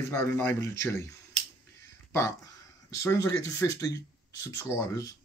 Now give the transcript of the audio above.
Even know the name of the chilli. But as soon as I get to 50 subscribers,